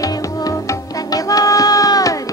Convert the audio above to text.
वो।